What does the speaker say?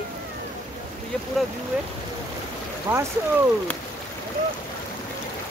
तो ये पूरा व्यू है। बासो।